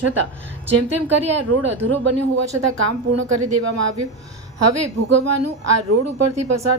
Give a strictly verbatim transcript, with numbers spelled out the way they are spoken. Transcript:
છતાં જેમ તેમ કરી આ રોડ અધૂરો બન્યો હોવા છતાં કામ પૂર્ણ કરી દેવામાં આવ્યું. હવે ભોગવવાનું આ રોડ ઉપરથી પસાર.